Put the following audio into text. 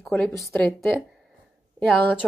Piccole, più strette e ha una